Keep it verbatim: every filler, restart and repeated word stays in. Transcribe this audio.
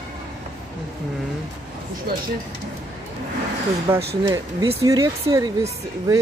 Hı hı. Kuşbaşı. Kuşbaşı ne? Biz yürek servis.